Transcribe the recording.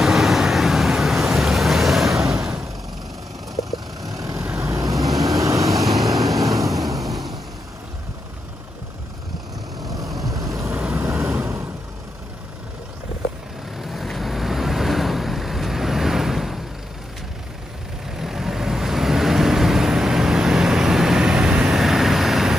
(no speech)